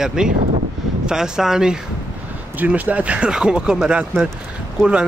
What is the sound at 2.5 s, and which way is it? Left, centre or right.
Speech, centre.